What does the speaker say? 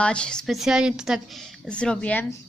Specjalnie to tak zrobię.